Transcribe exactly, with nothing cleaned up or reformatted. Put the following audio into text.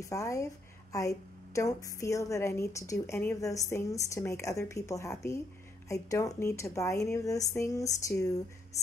Five. I don't feel that I need to do any of those things to make other people happy. I don't need to buy any of those things to